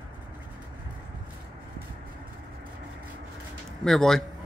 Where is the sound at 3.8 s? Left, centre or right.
Centre.